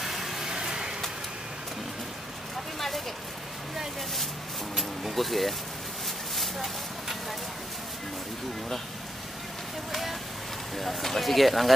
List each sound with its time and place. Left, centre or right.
0.0 s vehicle: centre
0.5 s vehicle: right
4.7 s speech: centre
6.3 s a sound: centre
10.8 s speech: centre